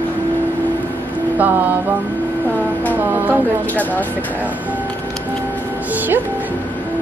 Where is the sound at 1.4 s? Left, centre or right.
Right.